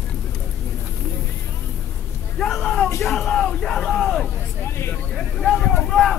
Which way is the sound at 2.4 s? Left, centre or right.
Centre.